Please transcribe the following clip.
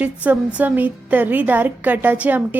चमचमीत तर्रीदार कटाची आमटी.